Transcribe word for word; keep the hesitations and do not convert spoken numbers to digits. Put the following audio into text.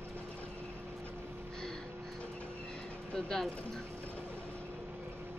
Total.